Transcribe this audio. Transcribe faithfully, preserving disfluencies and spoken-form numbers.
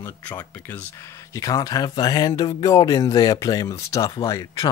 The truck, because you can't have the hand of God in there playing with stuff while you're trucking.